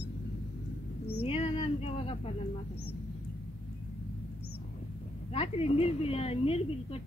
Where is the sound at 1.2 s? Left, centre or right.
Left.